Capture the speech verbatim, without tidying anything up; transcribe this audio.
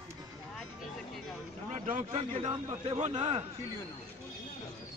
हमरा डॉक्टर के नाम बतेबो ना।